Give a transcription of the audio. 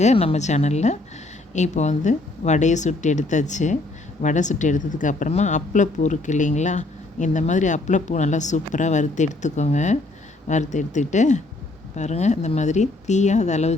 நம்ம சேனலில். இப்போ வந்து வடையை சுட்டு எடுத்தாச்சு. வடை சுட்டு எடுத்ததுக்கு அப்புறமா அப்பளப்பூ இருக்குது இல்லைங்களா, இந்த மாதிரி அப்பளப்பூ நல்லா சூப்பராக வறுத்து எடுத்துக்கோங்க. வறுத்து எடுத்துக்கிட்டு பாருங்கள், இந்த மாதிரி தீயாத அளவுக்கு.